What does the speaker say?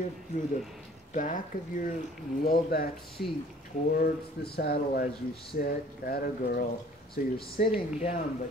Through the back of your low back seat towards the saddle as you sit. That a girl. So you're sitting down, but